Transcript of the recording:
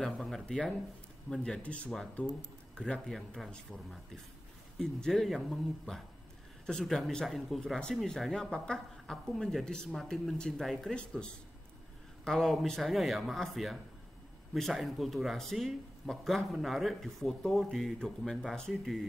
Dalam pengertian menjadi suatu gerak yang transformatif. Injil yang mengubah. Sesudah misa inkulturasi misalnya, apakah aku menjadi semakin mencintai Kristus? Kalau misalnya ya, maaf ya, misa inkulturasi megah, menarik, difoto, didokumentasi, di